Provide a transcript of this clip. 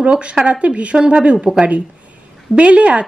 রোগ সারাতে ভীষণভাবে উপকারী। বেলে।